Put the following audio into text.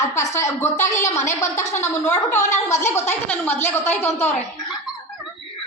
ಅದು ಫಸ್ಟ್ ಗೊತ್ತಾಗ್ಲಿಲ್ಲ. ಮನೆಗೆ ಬಂದ ತಕ್ಷಣ ನಮ್ಮನ್ನ ನೋಡ್ಬಿಟ್ಟು, ನಂಗೆ ಮೊದಲೇ ಗೊತ್ತಾಯ್ತು, ನನಗೆ ಮೊದಲೇ ಗೊತ್ತಾಯ್ತು ಅಂತವ್ರೆ.